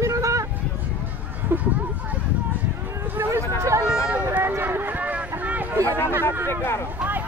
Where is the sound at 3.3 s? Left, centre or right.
Right.